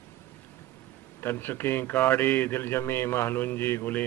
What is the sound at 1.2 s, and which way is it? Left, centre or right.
A man's voice, left.